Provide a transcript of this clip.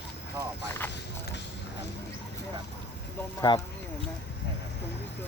ท่อไป ครับ ลมมานี่เห็นไหมตรงที่